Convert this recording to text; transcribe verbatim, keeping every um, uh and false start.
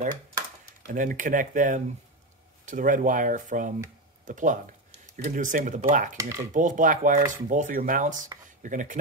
And then connect them to the red wire from the plug. You're gonna do the same with the black. You're gonna take both black wires from both of your mounts. You're gonna connect